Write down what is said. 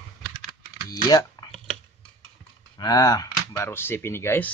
Iya. Nah, baru sip ini guys.